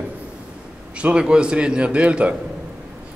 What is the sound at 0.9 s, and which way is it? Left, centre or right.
A man's voice, centre.